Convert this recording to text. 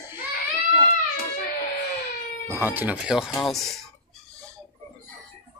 The Haunting of Hill House.